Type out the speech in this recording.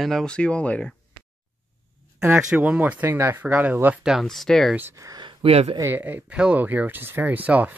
And I will see you all later. And actually, one more thing that I forgot I left downstairs. We have a pillow here, which is very soft.